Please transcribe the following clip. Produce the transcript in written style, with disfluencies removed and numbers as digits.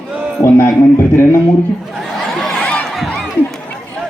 ಒಂದ್ ನಾಲ್ಕು ಮಂದಿ ಬರ್ತೀರ ನಮ್ಮ ಊರಿಗೆ?